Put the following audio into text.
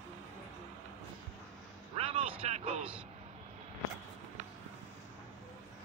Ramos tackles.